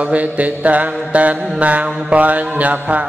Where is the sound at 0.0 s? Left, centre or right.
Right.